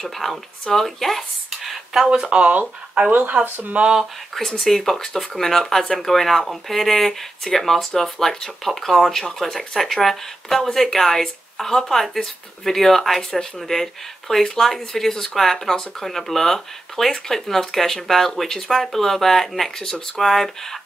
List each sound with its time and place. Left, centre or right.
0.0 s speech: centre
2.0 s speech: right
3.4 s speech: right
4.4 s speech: centre